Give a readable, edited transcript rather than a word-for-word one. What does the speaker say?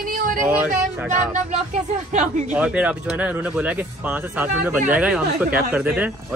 नहीं हो रहे हैं, मैं अपना ब्लॉग कैसे बनाऊंगी? और फिर अब जो है ना उन्होंने बोला कि 5 से 7 मिनट में बन जाएगा, हम इसको कैप कर देते हैं। और